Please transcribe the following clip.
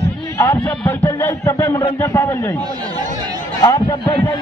आप सब बैठल जाई तबे मनोरंजन पावल जाई। आप सब बैठ जाई।